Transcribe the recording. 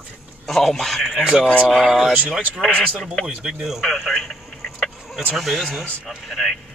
Oh my I was like, what's the matter? God. She likes girls instead of boys. Big deal. It's her business.